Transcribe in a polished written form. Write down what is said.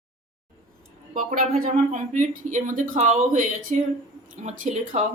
পকোড়া ভাজা আমার কমপ্লিট, এর মধ্যে খাওয়াও হয়ে গেছে, আমার ছেলের খাওয়া।